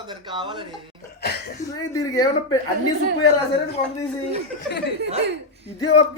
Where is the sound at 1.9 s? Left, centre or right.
Centre.